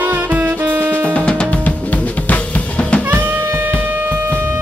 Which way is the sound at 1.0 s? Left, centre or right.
Left.